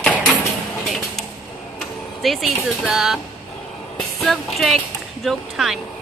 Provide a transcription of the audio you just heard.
Okay. This is the subject rope time.